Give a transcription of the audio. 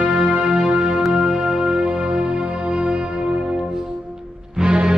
(no speech)